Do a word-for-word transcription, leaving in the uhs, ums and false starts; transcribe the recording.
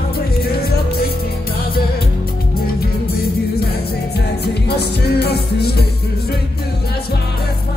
Still thinking of it with you, with you. Taxi, taxi. I still, I still straight through, straight through. That's why, that's why.